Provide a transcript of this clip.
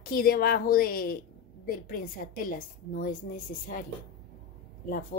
Aquí debajo del prensatelas, no es necesario. La